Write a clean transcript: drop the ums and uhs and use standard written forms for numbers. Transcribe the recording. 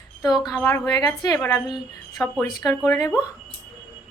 তো খাবার হয়ে গেছে, এবার আমি সব পরিষ্কার করে নেব।